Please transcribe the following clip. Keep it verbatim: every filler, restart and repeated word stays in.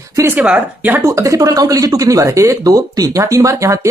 फिर इसके बाद यहाँ टू, अब देखिए टोटल काउंट कर लीजिए, टू कितनी बार है, एक दो तीन, यहाँ तीन बार, यहाँ।